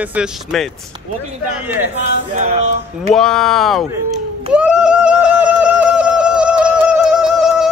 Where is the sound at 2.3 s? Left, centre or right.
Right.